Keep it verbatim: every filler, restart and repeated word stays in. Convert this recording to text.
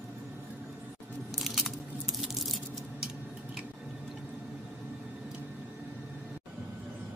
(no speech)